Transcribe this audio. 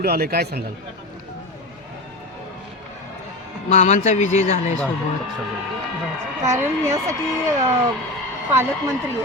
आले, काय सांगाल? मामांचा विजय झालाय सोबत. कारण यासाठी पालकमंत्री.